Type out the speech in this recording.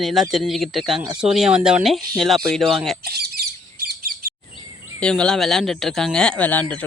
நிலா தெரிஞ்சுக்கிட்டு இருக்காங்க. சூரியன் வந்தவொடனே நிலா போயிடுவாங்க. இவங்கெல்லாம் விளையாண்டுட்டு இருக்காங்க. விளையாண்டுட்டு.